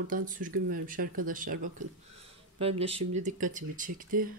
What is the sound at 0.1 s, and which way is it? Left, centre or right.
Speech, right.